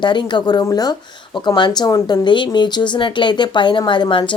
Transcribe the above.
ఇంకొక రూమ్లో ఒక మంచం ఉంటుంది. మీరు చూసినట్లయితే పైన మాది మంచం.